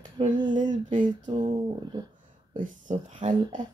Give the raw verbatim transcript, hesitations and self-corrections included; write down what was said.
كل اللي بتقوله والصبح.